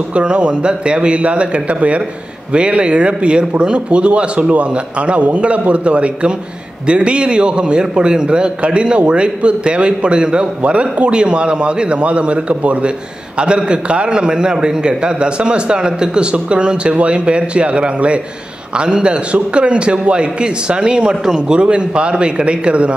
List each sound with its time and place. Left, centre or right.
0.1 s a man's voice: right